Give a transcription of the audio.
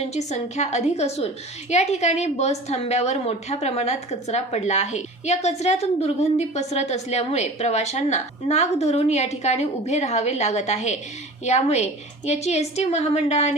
संख्या अधिक असून या ठिकाणी बस थांब्यावर मोठ्या प्रमाणात कचरा पडला आहे. या कचऱ्यातून दुर्गंधी पसरत असल्यामुळे प्रवाशांना नाक धरून या ठिकाणी उभे राहावे लागत आहे. यामुळे याची ST महामंडळाने.